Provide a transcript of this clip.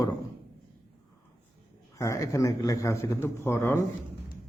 হ্যাঁ, এখানে লেখা আছে কিন্তু ফর অল।